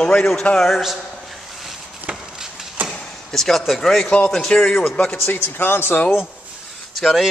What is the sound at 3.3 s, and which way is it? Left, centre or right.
A man's voice, centre.